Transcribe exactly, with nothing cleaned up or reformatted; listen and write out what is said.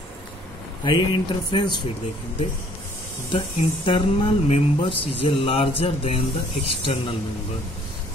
आइए interference fit देखेंगे। The internal members is larger than the external member.